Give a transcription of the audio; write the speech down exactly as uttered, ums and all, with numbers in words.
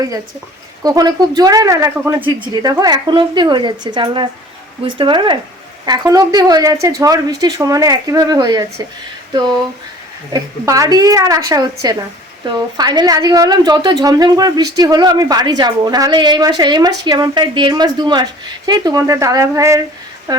হয়ে যাচ্ছে, কখনো খুব জোরে, নাহলে কখনো ঝিরঝিরে। দেখো এখনও অবধি হয়ে যাচ্ছে, জানলা বুঝতে পারবে, এখনও অবধি হয়ে যাচ্ছে, ঝড় বৃষ্টি সমানে একইভাবে হয়ে যাচ্ছে। তো বাড়ি আর আসা হচ্ছে না। তো ফাইনালি আজকে ভাবলাম যত ঝমঝম করে বৃষ্টি হলো আমি বাড়ি যাব, নাহলে এই মাসে, এই মাস কি আমার প্রায় দেড় মাস দু মাস সেই তোমাদের দাদা ভাইয়ের।